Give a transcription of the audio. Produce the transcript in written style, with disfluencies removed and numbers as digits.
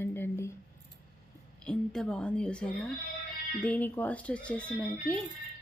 అండి, ఎంత బాగుంది చూసారా. దీని కాస్ట్ వచ్చేసి మనకి